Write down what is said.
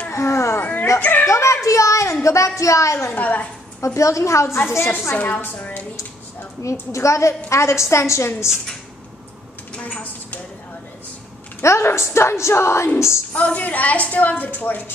No. Go back to your island. Go back to your island. Bye-bye. We're building houses this episode. I finished my house already, so. You got to add extensions. My house is good how it is. Add extensions! Oh, dude, I still have the torch.